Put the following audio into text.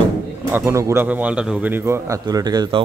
এখনও গুড়াপে মালটা ঢোকেনি গো, এত লেটে গেছে তাও।